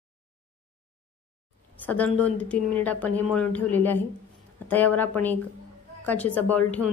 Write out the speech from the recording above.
साधारण 2 ते 3 मिनिट आपण हे मळून ठेवलेले आहे. आता यावर आपण एक काचेचा बाउल ठेवून.